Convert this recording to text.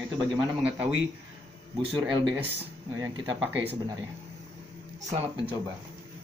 Itu bagaimana mengetahui busur LBS yang kita pakai sebenarnya. Selamat mencoba.